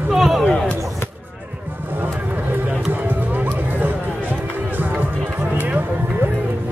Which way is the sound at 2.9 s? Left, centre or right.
Right.